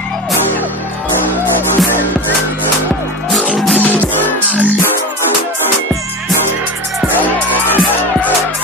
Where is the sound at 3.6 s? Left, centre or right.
Centre.